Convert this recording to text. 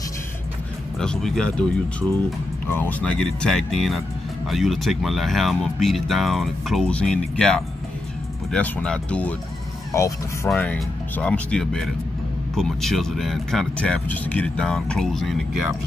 That's what we got though, YouTube. Once I get it tacked in, I usually take my little hammer, beat it down, and close in the gap. But that's when I do it off the frame. So I'm still better put my chisel there and kind of tap it just to get it down, close in the gap.